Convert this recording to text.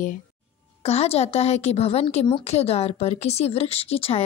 है। कहा जाता है कि भवन के मुख्य द्वार पर किसी वृक्ष की छाया।